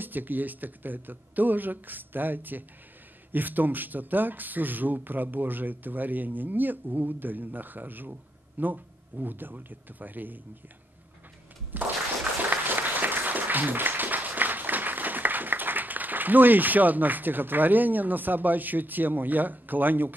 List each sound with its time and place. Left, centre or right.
0.0 s speech: right
11.7 s a sound: right
12.4 s applause: right